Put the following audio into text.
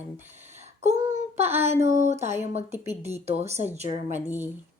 Kung paano tayo magtipid dito sa Germany.